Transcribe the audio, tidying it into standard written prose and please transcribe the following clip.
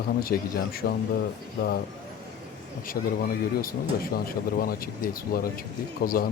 Çekeceğim. Şu anda daha bak şadırvanı görüyorsunuz da şu an şadırvan açık değil, sular açık değil. Kozahan'ı